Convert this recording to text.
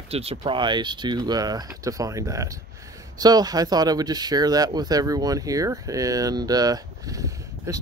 Surprise to find that. So I thought I would just share that with everyone here, and just